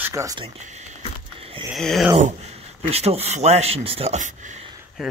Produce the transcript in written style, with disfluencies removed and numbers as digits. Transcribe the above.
Disgusting. Ew. There's still flesh and stuff. Here.